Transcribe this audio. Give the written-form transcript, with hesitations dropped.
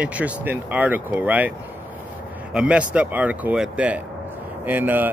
Interesting article, right? A messed up article at that. And